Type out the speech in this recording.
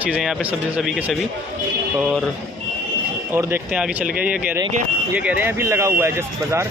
चीज़ें यहाँ पे सब्जी सभी के सभी। और देखते हैं आगे चल के। ये कह रहे हैं अभी लगा हुआ है जस्ट बाज़ार।